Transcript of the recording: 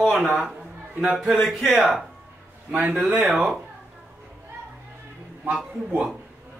Ona inapelekea maendeleo makubwa.